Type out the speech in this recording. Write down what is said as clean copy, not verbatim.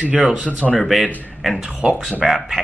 Girl sits on her bed and talks about.